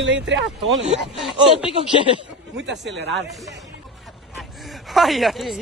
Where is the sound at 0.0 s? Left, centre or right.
Right.